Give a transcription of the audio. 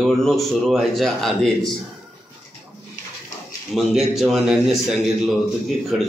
निवडणूक सुरू व्हायच्या आधीच मंगेश चव्हाण यांनी सांगितलं होतं की.